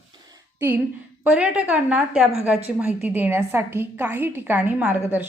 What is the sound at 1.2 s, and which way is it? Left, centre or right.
A woman's voice, centre.